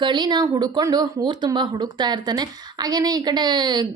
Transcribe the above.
ಕಳಿನ ಹುಡುಕೊಂಡು ಊರು ತುಂಬ ಹುಡುಕ್ತಾ ಇರ್ತಾನೆ. ಹಾಗೆಯೇ ಈ ಕಡೆ.